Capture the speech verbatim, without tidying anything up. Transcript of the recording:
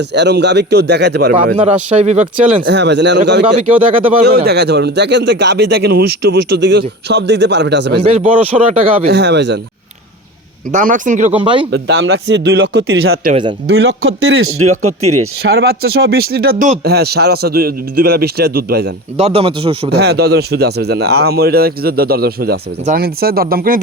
এরম গাবি কেউ দেখাইতে পারবে না। পাবনা রাজশাহী বিভাগ চ্যালেঞ্জ। হ্যাঁ ভাইজান, এরম গাবি এরকম গাবি কেউ দেখাতে পারবে না। কেউ দেখাইতে পারবে না। দেখেন যে গাবি দেখেন হুষ্ট পুষ্ট দিকে সব দিক দিয়ে পারফেক্ট আছে ভাইজান। বেশ বড় সড়ো একটা গাবি। হ্যাঁ ভাইজান। দাম রাখছেন কিরকম ভাই? দাম রাখছি দুই লক্ষ তিরিশ হাজার টাকা ভাইজান। দুই লক্ষ তিরিশ। দুই লক্ষ তিরিশ। ষাঁড় বাচ্চা সহ বিশ লিটার দুধ। হ্যাঁ, সার বাচ্চা দুই দুই বেলা বিশ টাকা দুধ ভাইজান। দরদামে তো সুযোগ সুবিধা। হ্যাঁ, দরদাম সুবিধা আছে ভাইজান। আহামরিটা কিছু দরদাম সুবিধা আছে ভাইজান। যারা নিতে চায় দরদাম করে।